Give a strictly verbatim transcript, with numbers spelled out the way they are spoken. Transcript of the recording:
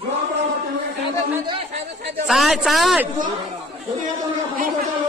Side, side. যদিহে তেওঁলোকে সমবেত।